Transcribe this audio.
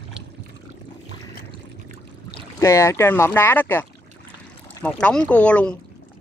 Kìa trên mỏm đá đó kìa. Một đống cua luôn.